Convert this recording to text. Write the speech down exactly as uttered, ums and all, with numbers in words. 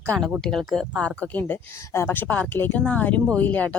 ആണ്, കുട്ടികൾക്ക് പാർക്കൊക്കെ ഉണ്ട്. പക്ഷെ പാർക്കിലേക്കൊന്നും ആരും പോയില്ല കേട്ടോ.